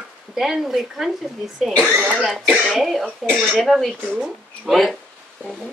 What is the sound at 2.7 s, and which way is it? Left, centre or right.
Speech, centre.